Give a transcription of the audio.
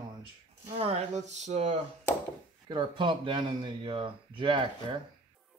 All right, let's get our pump down in the jack there.